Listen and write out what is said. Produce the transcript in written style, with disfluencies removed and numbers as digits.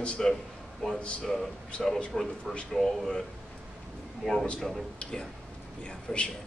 That once Sabo scored the first goal, that more was coming? Yeah, for sure.